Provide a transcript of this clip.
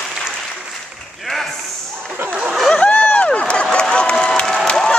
Yes!